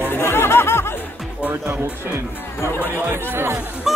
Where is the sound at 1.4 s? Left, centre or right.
Right.